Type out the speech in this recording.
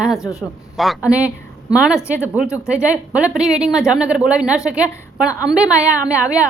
રાહ જોશું. અને માણસ છે તો ભૂલચૂક થઈ જાય, ભલે પ્રી વેડિંગમાં જામનગર બોલાવી ન શક્યા, પણ અંબે માયા અમે આવ્યા.